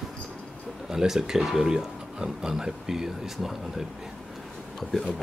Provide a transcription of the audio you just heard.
Unless the cat is very unhappy, it's not unhappy. A bit up.